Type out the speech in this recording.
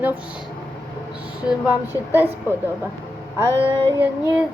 Najnowszy wam się też spodoba. Ale ja nie.